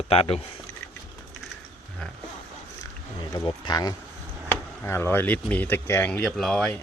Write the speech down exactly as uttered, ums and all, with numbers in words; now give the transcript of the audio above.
ตาร์ทดู นี่ระบบถัง ห้าร้อย ลิตรมีตะแกรงเรียบร้อย